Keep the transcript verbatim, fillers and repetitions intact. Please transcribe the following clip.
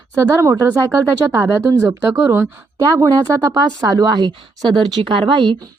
सदर मोटरसायकल त्याच्या ताब्यातून जप्त करून त्या गुन्ह्याचा तपास चालू आहे. सदरची कारवाई.